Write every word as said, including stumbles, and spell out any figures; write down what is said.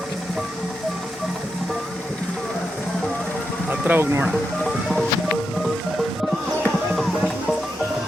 ಹತ್ರ ಹೋಗಿ ನೋಡೋಣ.